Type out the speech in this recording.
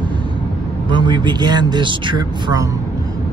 When we began this trip from